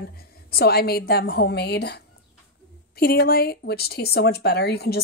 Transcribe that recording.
So I made them homemade Pedialyte, which tastes so much better. You can just